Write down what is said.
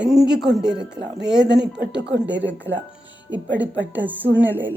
கலங்கி கொண்டிருக்கலாம், வேதனைப்பட்டு கொண்டிருக்கலாம். இப்படிப்பட்ட சூழ்நிலையில்.